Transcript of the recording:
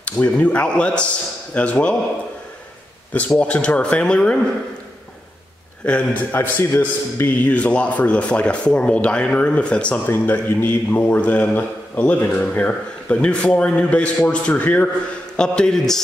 We have new outlets as well. This walks into our family room, and I've seen this be used a lot for like a formal dining room if that's something that you need more than a living room here. But new flooring, new baseboards through here, updated.